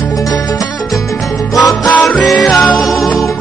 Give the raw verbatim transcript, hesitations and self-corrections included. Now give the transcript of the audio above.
Ko tari au.